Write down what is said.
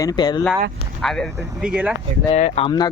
એને પહેલાં આવી ગયેલા, એટલે આમના.